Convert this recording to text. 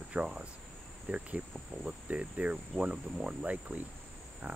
Jaws, they're capable of, they're one of the more likely